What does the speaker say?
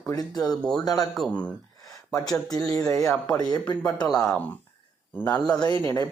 பிடித்தது போல் நடக்கும் பட்சத்தில் இதை அப்படியே பின்பற்றலாம். நல்லதை.